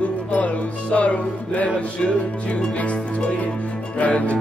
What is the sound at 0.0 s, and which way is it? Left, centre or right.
Music, left.